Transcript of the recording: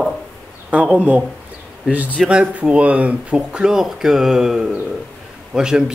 Un roman. Je dirais pour clore que moi j'aime